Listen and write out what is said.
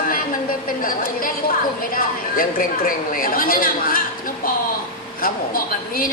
แรกมันเป็นแบบว่ายังควบคุมไม่ได้ ยังเกรงๆอะไร แต่ว่าแนะนำถ้าน้องปอ ครับผม บอกแบบนี้